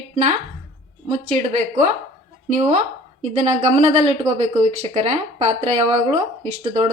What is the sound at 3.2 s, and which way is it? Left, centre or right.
A woman's voice, right.